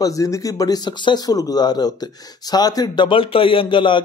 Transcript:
पर जिंदगी बड़ी सक्सेसफुल गुजार रहे होते। साथ ही डबल ट्रायंगल आ।